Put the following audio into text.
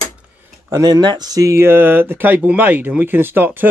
And then that's the cable made, and we can start turning.